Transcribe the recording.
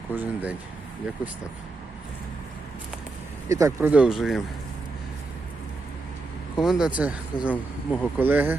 Кожен день. Якось так. І так, продовжуємо. Honda, це казав мого колеги.